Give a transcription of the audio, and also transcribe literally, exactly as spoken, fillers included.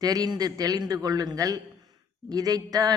தெரிந்து தெளிந்து கொள்ளுங்கள். இதைத்தான்.